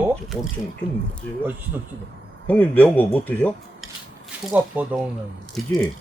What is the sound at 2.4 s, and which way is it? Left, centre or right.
Speech, centre.